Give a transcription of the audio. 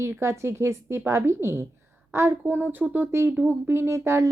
কাছে ঘেঁষতে পাবি নে, আর কোনো ছুতোতেই ঢুকবি নে তার।